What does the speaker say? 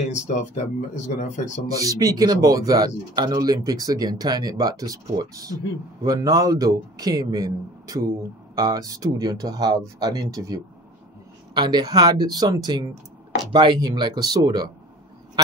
Stuff that is going to affect somebody. Speaking about that and Olympics again, tying it back to sports, Ronaldo came in to our studio to have an interview, and they had something by him like a soda.